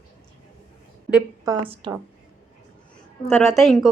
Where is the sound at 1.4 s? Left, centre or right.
Centre.